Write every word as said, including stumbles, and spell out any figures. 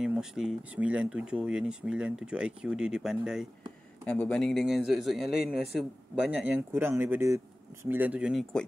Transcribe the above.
Mostly sembilan tujuh, yang ni sembilan tujuh, I Q dia, dia pandai. Dan berbanding dengan Zoid-Zoid yang lain, rasa banyak yang kurang daripada sembilan tujuh ni, quite.